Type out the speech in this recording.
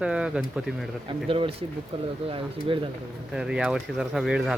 गणपती मिळतात तिथे? आम्ही दरवर्षी बुक करायला जातो, यावर्षी वेळ झाला थोडा. तर यावर्षी जरासा वेळ झाला.